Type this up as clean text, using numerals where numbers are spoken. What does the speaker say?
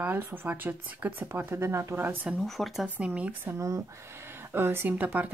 Să o faceți cât se poate de natural, să nu forțați nimic, să nu simtă partea.